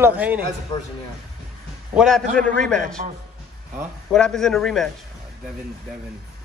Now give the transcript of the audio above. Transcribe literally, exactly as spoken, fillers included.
Love Haney. As a person, yeah. What happens in the rematch? Huh? What happens in the rematch? Uh, Devin, Devin.